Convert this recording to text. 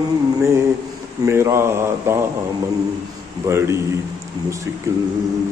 ने मेरा दामन बड़ी मुश्किल।